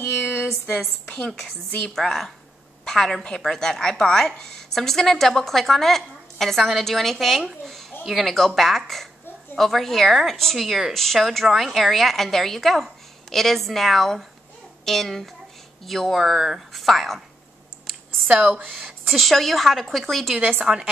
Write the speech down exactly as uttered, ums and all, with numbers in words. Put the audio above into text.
Use this pink zebra pattern paper that I bought. So I'm just gonna double click on it, and it's not gonna do anything. You're gonna go back over here to your show drawing area, and there you go. It is now in your file. So to show you how to quickly do this on